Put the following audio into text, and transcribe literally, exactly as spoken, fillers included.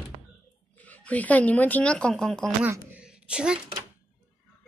喂，看你们听到咣咣咣吗？去看。